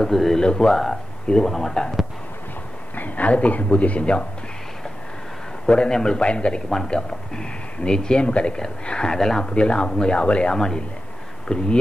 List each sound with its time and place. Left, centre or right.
0.0 s speech: centre
0.4 s speech: centre
3.0 s speech: left
5.7 s speech: centre
9.5 s speech: left
10.5 s speech: centre